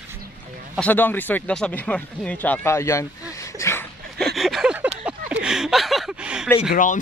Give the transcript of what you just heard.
Asa daw ang resort daw sabi ni Chaka, ayan. Playground.